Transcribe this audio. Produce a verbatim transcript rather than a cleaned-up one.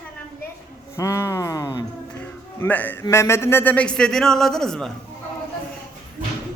Hmm. Me- Mehmet'in ne demek istediğini anladınız mı?